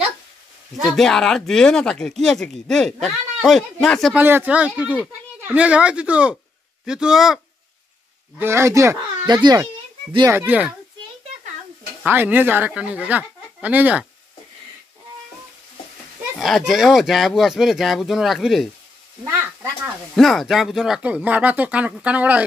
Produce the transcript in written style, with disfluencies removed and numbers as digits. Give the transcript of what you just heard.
দে আর আর দিয়ে না তাকে, কি আছে কি দে। ওই না সে পালিয়ে যাচ্ছে। ওই তিতু নিয়ে যা, ওই তিতু তিতু দে, এই দিয়ে যা, দিয়ে দিয়ে দিয়ে আয় নিয়ে যা, আর একটা নিয়ে যা, যা নিয়ে যা। আর ও জায়াবু আসবে রে, জায়াবুর জন্য রাখবি রে? না রাখা হবে না। না জায়াবুর জন্য রাখতে হবে, মারবা তো কানা গড়া।